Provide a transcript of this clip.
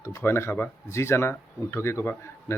তো ভয় নাখাবা, যি জানা শুদ্ধকৈ ক'বা।